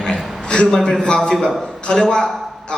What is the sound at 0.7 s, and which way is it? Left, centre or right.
A man's voice, centre.